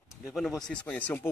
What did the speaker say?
Levando vocês a conhecer um pouco.